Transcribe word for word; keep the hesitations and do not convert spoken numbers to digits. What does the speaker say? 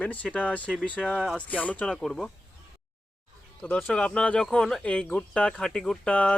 সেটা সে বিষয়ে আজকে আলোচনা করব। তো দর্শক, আপনারা যখন এই গুড়টা, খাঁটি গুড়টা